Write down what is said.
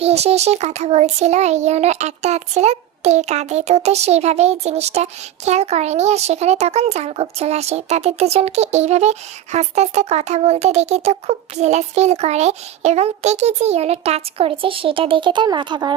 হেসে হেসে কথা বলছিল আর ইয়োনোর একটা হাত ছিল তের কাঁধে, তো তো সেইভাবে জিনিসটা খেয়াল করেনি। আর সেখানে তখন জাংকুক চলে আসে। তাদের দুজনকে এইভাবে হাসতে হাসতে কথা বলতে দেখে তো খুব জেলাস ফিল করে এবং তেকে যে ইয়োনো টাচ করেছে সেটা দেখে তার মাথা গরম।